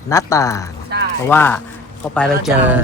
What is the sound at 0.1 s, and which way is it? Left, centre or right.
Speech, centre.